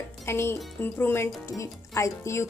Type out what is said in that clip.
Any improvement you